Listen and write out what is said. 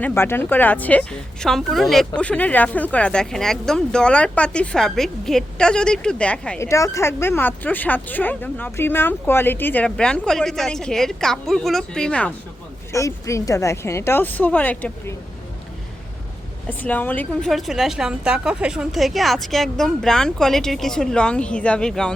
Button করা আছে, সম্পূর্ণ নেক পোর্শনের র্যাফেল করা। দেখেন একদম ডলার পাতি ফ্যাব্রিক। ঘেরটা যদি একটু দেখায়, এটাও থাকবে মাত্র 700। প্রিমিয়াম কোয়ালিটি, যারা ব্র্যান্ড কোয়ালিটি চাচ্ছেন, ঘের কাপড়গুলো প্রিমিয়াম। এই প্রিন্টটা দেখেন, এটাও সোভার একটা প্রিন্ট। আসসালামু আলাইকুম স্যার, চলে আসলাম তাকা ফ্যাশন থেকে। আজকে একদম ব্র্যান্ড কোয়ালিটির কিছু লং হিজাবি গাউন।